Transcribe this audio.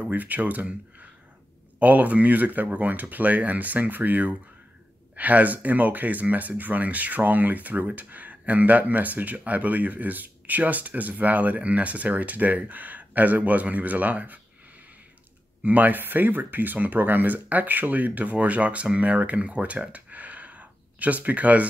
We've chosen. All of the music that we're going to play and sing for you has MLK's message running strongly through it. And that message, I believe, is just as valid and necessary today as it was when he was alive. My favorite piece on the program is actually Dvorak's American Quartet, just because